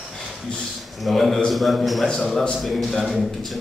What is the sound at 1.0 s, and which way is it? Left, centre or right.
A man's voice, centre.